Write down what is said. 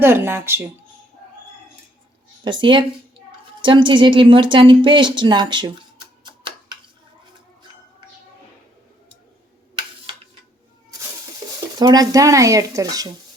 હળદર નાખશું. પછી 1 ચમચી જેટલી મરચાંની પેસ્ટ નાખશું. થોડાક ધાણા એડ કરશું.